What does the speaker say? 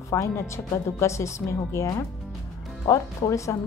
Fine अच्छा कद्दूकस इसमें हो गया है। और थोड़े सा हमने